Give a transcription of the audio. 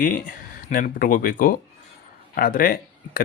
ನೆನಪಿಟ್ಕೋಬೇಕು. ಆದರೆ.